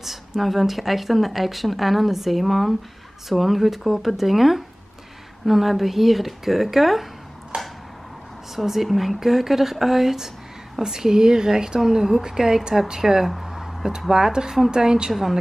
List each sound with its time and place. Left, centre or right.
0.0 s speech: centre
7.5 s a sound: right
8.8 s speech: centre
10.8 s speech: centre
11.8 s speech: centre
13.5 s a sound: centre
14.1 s speech: right